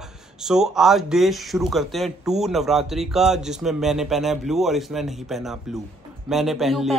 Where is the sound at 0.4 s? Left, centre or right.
Centre.